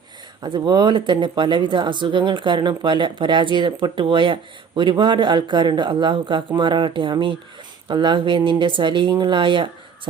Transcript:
അതുപോലെ തന്നെ പലവിധ അസുഖങ്ങൾ കാരണം പരാജയപ്പെട്ടു പോയ ഒരുപാട് ആൾക്കാരുണ്ട്. അള്ളാഹു കാക്കുമാറാകട്ടെ. ആമീൻ. അള്ളാഹുവെ, നിന്റെ സലീങ്ങളായ